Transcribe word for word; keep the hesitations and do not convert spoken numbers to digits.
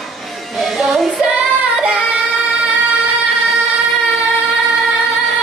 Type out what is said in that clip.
メロンソーダ。